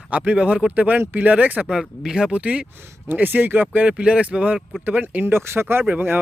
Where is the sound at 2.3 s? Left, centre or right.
Right.